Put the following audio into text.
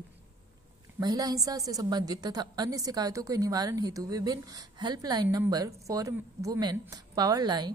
महिला हिंसा से संबंधित तथा अन्य शिकायतों के निवारण हेतु विभिन्न helpline number for women, power line।